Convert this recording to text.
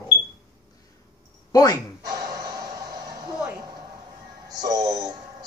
Boing! Boy. So.